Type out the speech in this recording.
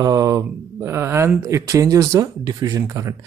and it changes the diffusion current.